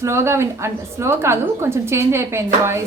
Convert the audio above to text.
Slow కాదు, కొంచెం change అయిపోయింది వాయిస్.